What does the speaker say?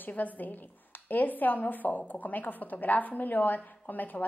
Dele. Esse é o meu foco. Como é que eu fotografo melhor? Como é que eu